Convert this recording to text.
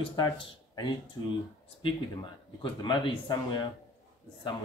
To start, I need to speak with the mother because the mother is somewhere.